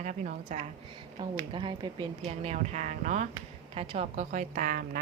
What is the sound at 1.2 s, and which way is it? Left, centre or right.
A woman's voice, centre.